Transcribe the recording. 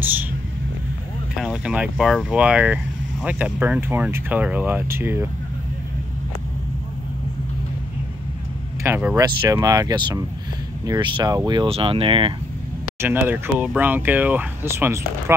Kind of looking like barbed wire. I like that burnt orange color a lot too. Kind of a Restomod, got some newer style wheels on there. Another cool Bronco. This one's probably